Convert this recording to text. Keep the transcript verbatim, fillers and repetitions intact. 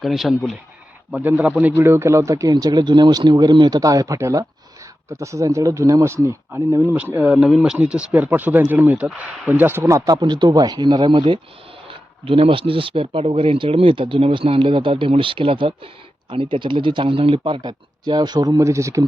गणेश अनभुले. मध्यंतर आपण एक व्हिडिओ केला होता की यांच्याकडे जुन्या मशनी वगैरे मिळतात आहे फाट्याला. तर तसंच यांच्याकडे जुन्या मशनी आणि नवीन मशनी नवीन मशनीचे स्पेअर पार्टसुद्धा यांच्याकडे मिळतात. पण जास्त करून आता आपण जिथं उभा आहे येणाऱ्यामध्ये जुन्या मशनीचे स्पेअर पार्ट वगैरे यांच्याकडे मिळतात. जुन्या मशनी आणल्या जातात, डेमोलिश केल्या जातात आणि त्याच्यातले जे चांगले चांगले पार्ट आहेत, ज्या शोरूममध्ये ज्याची किंमत.